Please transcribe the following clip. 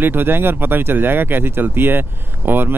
हो जाएंगे और पता भी चल जाएगा कैसी चलती है। और मैं।